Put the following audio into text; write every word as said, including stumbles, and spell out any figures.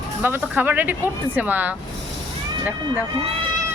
বাবা তো খাবার রেডি করতেছে মা, দেখুন দেখুন।